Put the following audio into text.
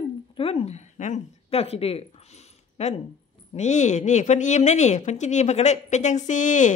นั่น นั่น แมวขี้ดื้อ นั่น นี่ นี่ เพิ่นอิ่มเด้นี่ เพิ่นกินอิ่ม เพิ่นก็เลยเป็นจั่งซี้